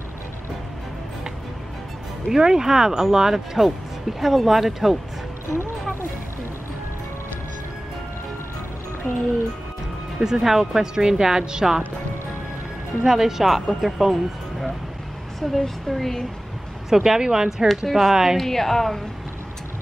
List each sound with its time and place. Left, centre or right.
2.2 s speech: centre
9.1 s speech: centre
10.1 s speech: centre
13.0 s speech: centre
15.4 s speech: centre
16.9 s speech: centre
17.8 s speech: centre
18.1 s speech: centre
18.4 s speech: centre